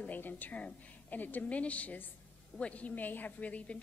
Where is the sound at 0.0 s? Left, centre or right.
Left.